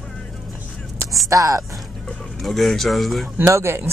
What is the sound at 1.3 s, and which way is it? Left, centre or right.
Speech, right.